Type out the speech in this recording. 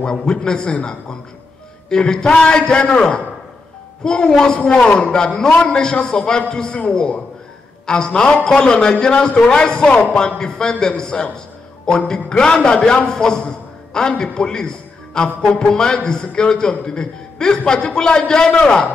We're witnessing in our country. A retired general who once warned that no nation survived two civil wars has now called on Nigerians to rise up and defend themselves on the ground that the armed forces and the police have compromised the security of the nation. This particular general.